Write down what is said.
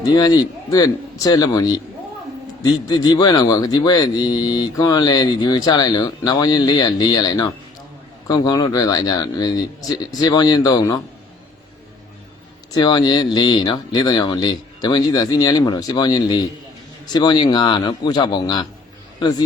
ဒီမှာကြည့်သူ့ရဲ့ချက်လက်ပုံကြည့်ဒီပွဲတော့ကွာဒီပွဲဒီခွန်လဲဒီကိုချလိုက်လို့နောက်ပေါင်းချင်း400 400လိုက်နော်ခွန်ခွန်လို့တွဲသွားကြဒီရှေ့ပေါင်းချင်း3နော်ရှေ့ပေါင်းချင်း4နော်4 3ညောင်4တပွင့်ကြည့်တာစီနီယာလေးမလို့ရှေ့ပေါင်းချင်း4ရှေ့ပေါင်းချင်း5နော်9 6ပေါင်း5အဲ့လို။